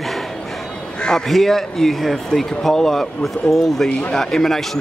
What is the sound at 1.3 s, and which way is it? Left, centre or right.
Speech, centre.